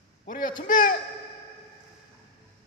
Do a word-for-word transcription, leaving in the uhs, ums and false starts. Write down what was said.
고려 준비!